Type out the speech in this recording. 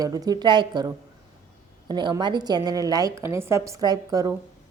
જરૂરથી ટ્રાય કરો અને અમારી ચેનલને લાઇક અને સબસ્ક્રાઈબ કરો.